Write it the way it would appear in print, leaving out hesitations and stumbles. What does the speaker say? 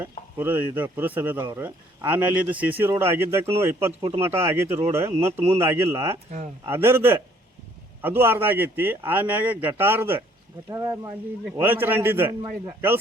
ಇದು ಪುರಸಭೆದವರು. ಆಮೇಲೆ ಇದು CC road ಆಗಿದ್ದಕ್ಕೂ 20 ಫುಟ್ ಮಟ ಆಗೈತಿ ರೋಡ್, ಮತ್ತು ಮುಂದೆ ಆಗಿಲ್ಲ. ಅದರ್ದು ಅದು ಅರ್ಧ ಆಗೈತಿ. ಆಮ್ಯಾಗ ಗಟಾರ್ದ ಒಳಚರಂಡಿದ ಕೆಲಸ.